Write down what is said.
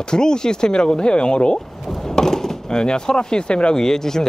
드로우 시스템이라고도 해요, 영어로. 그냥 서랍 시스템이라고 이해해 주시면.